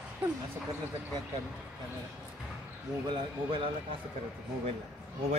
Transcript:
असं करण्याचं camera mobile आला का असं करायचं मोबाईलला. मोबाईल.